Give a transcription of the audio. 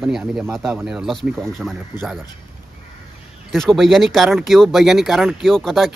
पनि हामीले माता भनेर लक्ष्मीको अंश मानेर पूजा गर्छौँ। त्यसको वैज्ञानिक कारण के हो, वैज्ञानिक कारण के हो, कता।